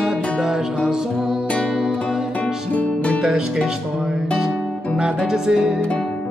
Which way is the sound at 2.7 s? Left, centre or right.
Left.